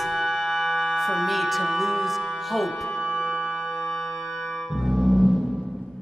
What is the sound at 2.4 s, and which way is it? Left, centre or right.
Speech, centre.